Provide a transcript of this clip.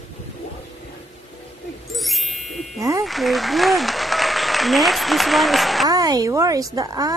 Yeah, very good. Next, this one is I. Where is the I?